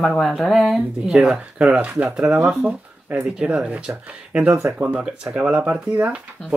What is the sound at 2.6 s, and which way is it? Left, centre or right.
Speech, right.